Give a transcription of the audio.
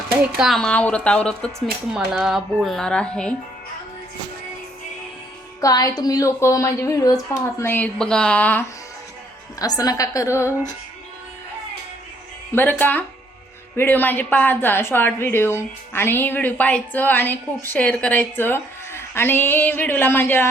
आता हे काम आवरत आवरतच मी तुम्हाला बोलणार आहे. काय तुम्ही लोक माझे व्हिडिओज पाहत नाहीत बघा, असं नका करू बरं का. व्हिडिओ माझे पाहत जा, शॉर्ट व्हिडिओ, आणि व्हिडिओ पाहायचं आणि खूप शेअर करायचं आणि व्हिडिओला माझ्या.